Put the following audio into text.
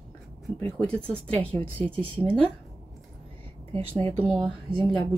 Приходится стряхивать все эти семена. Конечно, я думала, земля будет.